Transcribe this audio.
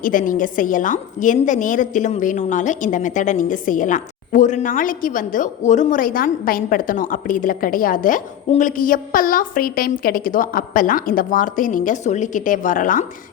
இதை நீங்கள் செய்யலாம். எந்த நேரத்திலும் வேணும்னாலும் இந்த மெத்தடை நீங்கள் செய்யலாம். ஒரு நாளைக்கு வந்து ஒரு முறை தான் பயன்படுத்தணும் அப்படி இதில் கிடையாது. உங்களுக்கு எப்பெல்லாம் ஃப்ரீ டைம் கிடைக்குதோ அப்போல்லாம் இந்த வார்த்தையை நீங்கள் சொல்லிக்கிட்டே வரலாம்.